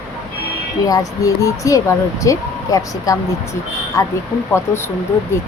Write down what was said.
পেঁয়াজ দিয়ে দিয়েছি, এবার হচ্ছে ক্যাপসিকাম দিচ্ছি। আর দেখুন কত সুন্দর।